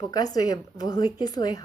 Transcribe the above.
Показує вуглекислий.